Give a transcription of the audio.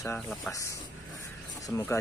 Lepas. Semoga.